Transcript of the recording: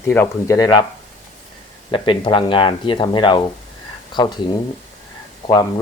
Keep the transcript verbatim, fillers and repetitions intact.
ที่เราพึงจะได้รับ และเป็นพลังงานที่จะทำให้เราเข้าถึง ความ